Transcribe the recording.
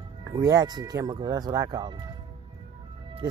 Reaction chemicals, that's what I call them.